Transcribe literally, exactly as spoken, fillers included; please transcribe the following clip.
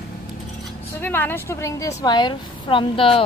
So we managed to bring this wire from the